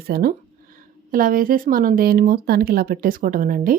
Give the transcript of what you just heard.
ఇలా వేసేసి మనం దేని మూత దానికి ఇలా పెట్టేసుకోవటమేనండి.